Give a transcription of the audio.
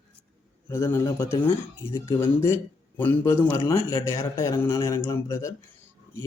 Brother நல்லா பார்த்துங்க. இதுக்கு வந்து 9ம் வரலாம், இல்லை டேரெக்டாக இறங்குனாலும் இறங்கலாம் பிரதர்.